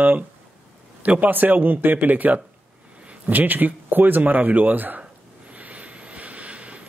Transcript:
Eu passei algum tempo ele aqui. Gente, que coisa maravilhosa.